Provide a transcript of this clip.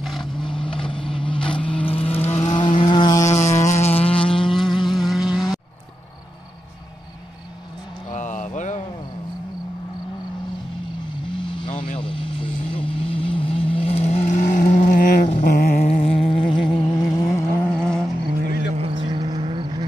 Ah voilà. Non merde, faut le. Lui, il est reparti.